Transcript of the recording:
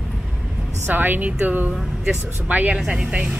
So I need to just subaya lang sa nitay.